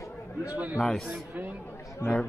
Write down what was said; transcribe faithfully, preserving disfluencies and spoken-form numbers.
Nice.